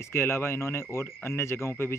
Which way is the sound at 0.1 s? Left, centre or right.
Left.